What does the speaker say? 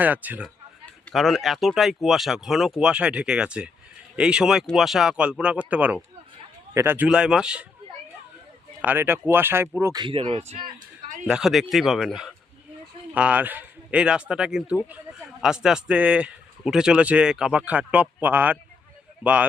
যাচ্ছে না, কারণ এতটাই কুয়াশা, ঘন কুয়াশায় ঢেকে গেছে। এই সময় কুয়াশা কল্পনা করতে পারো? এটা জুলাই মাস আর এটা কুয়াশায় পুরো ঘিরে রয়েছে, দেখো দেখতেই পাবে না। আর এই রাস্তাটা কিন্তু আস্তে আস্তে উঠে চলেছে কামাখ্যা টপ পাহাড় বা।